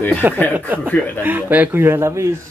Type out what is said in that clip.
Kayak guyonan ya. Kayak guyon tapi.